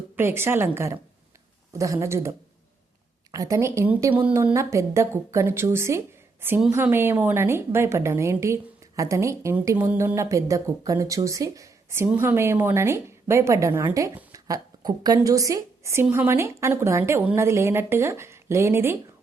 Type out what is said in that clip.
ఉత్ప్రేక్ష అలంకారం. ఉదాహరణ చూద్దాం. అతని ఇంటి ముందున్న పెద్ద కుక్కను చూసి సింహమేమోనని భయపడ్డాను. ఏంటి? అతని ఇంటి ముందున్న పెద్ద కుక్కను చూసి సింహమేమోనని భయపడ్డాను. అంటే కుక్కను చూసి సింహమని అనుకున్నాను. అంటే ఉన్నది లేనట్టుగా, లేనిది